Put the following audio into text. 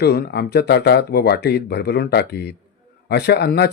आमच्या ताटात व वाटीत भरभरून टाकीत. अशा अन्नाची.